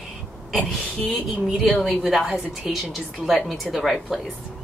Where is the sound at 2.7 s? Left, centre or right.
Centre.